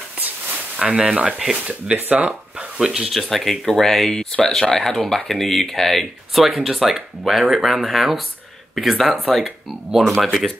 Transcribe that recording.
And then I picked this up, which is just like a grey sweatshirt. I had one back in the UK, so I can just like wear it around the house, because that's like one of my biggest